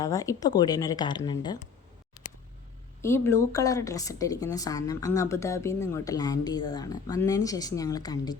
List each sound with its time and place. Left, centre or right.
0.0 s speech: centre
3.0 s speech: centre